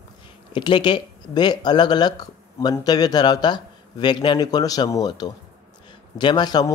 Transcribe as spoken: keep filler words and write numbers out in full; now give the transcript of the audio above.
એટલે કે બે અલગ અલગ મંતવ્ય ધરાવતા વૈજ્ઞાનિકોનો સમૂહ હતો, જેમાં સમૂહ.